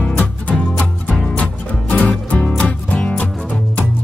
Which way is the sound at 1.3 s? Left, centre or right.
Left.